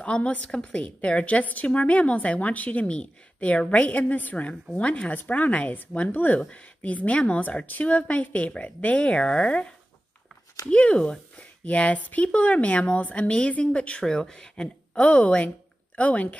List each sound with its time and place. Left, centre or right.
0.0 s a woman's voice: centre
10.7 s a woman's voice: centre